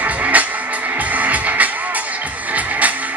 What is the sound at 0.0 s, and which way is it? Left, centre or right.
Music, right.